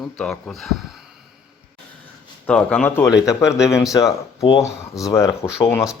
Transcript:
Так от. Так, Анатолій, тепер дивимося по зверху, що у нас